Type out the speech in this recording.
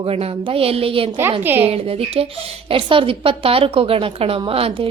ಹೋಗೋಣ ಅಂತ. ಎಲ್ಲಿಗೆ ಅಂತ ನಾನು ಕೇಳಿದೆ. ಅದಕ್ಕೆ 2026ಕ್ಕೆ ಹೋಗೋಣ ಕಣಮ್ಮ ಅಂತೇಳಿ.